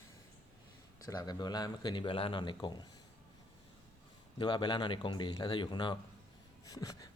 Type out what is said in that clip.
สลับกับเบลล่าเมื่อคืนนี้เบลล่านอนในกรง หรือว่าเบลล่านอนในกรงดี แล้วเธออยู่ข้างนอก